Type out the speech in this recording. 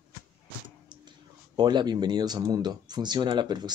Hola, bienvenidos a Mundo. Funciona a la perfección.